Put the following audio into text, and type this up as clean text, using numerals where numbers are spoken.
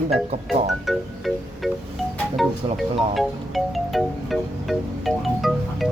แบบกรอบๆกระดูกกรอบๆ